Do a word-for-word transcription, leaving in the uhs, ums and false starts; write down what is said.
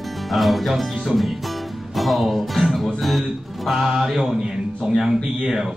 呃，我叫纪顺明，然后我是八六年中央毕业。